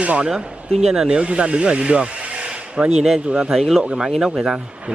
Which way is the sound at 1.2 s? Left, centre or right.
Right.